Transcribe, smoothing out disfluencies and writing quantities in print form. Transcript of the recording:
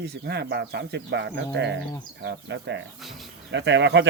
25 บาท 30 บาทแล้วแต่ครับแล้วแต่ว่าเขาจะ